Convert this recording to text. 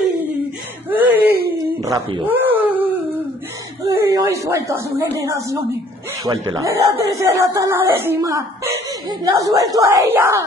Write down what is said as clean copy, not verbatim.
Rápido. Hoy suelto a sus generaciones. Suéltela. De la tercera hasta la décima. La suelto a ella.